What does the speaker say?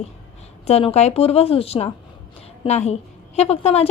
जणू काही पूर्वसूचना. नाही, हे फक्त माझ्या.